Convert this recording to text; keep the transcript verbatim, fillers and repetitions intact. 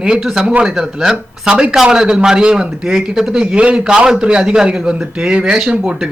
நேற்று சமூக வலைதளத்துல சபை காவலர்கள் மாதிரியே வந்துட்டு கிட்டத்தட்ட ஏழு காவல்துறை அதிகாரிகள் வந்துட்டு வேஷம் போட்டு.